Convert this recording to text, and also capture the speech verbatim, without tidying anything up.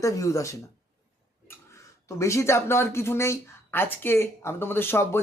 Views আসে না। তো বেশি চাপ নেওয়ার কিছু নেই। আজকে আমি তোমাদের সব।